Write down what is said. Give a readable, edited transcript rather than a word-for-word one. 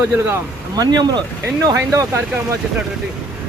రోజులుగా మన్యంలో ఎన్నో హైందవ కార్యక్రమాలు చేసినటువంటి.